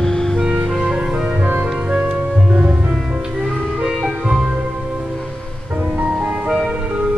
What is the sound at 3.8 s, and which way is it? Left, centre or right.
Music, centre.